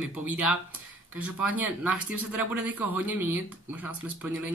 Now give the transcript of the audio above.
Vypovídá. Každopádně náš tým se teda bude teďko hodně měnit, možná jsme splnili.